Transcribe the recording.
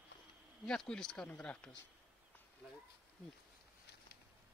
یَتھ کُلِس تہِ کَرُن گرٛافٹ حظ۔